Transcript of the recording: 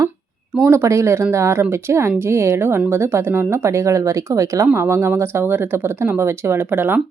3 படியிலிருந்து ஆரம்பித்து 5, 7, 9, 11 படிகள் வரைக்கும் வைக்கலாம். அவங்க அவங்க சௌகரியத்தை பொறுத்து நம்ம வச்சு வழிபடலாம்.